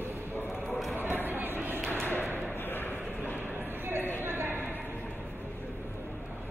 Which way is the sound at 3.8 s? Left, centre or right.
Right.